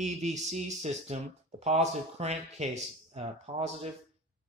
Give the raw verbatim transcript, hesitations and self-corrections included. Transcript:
P V C system, the positive crankcase, uh, positive